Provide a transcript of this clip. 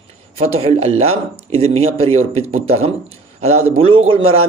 ஃபத்ஹுல் அல்லாம் இது மிகப்பெரிய ஒரு புத்தகம். அதாவது புலூகுல் மராம்.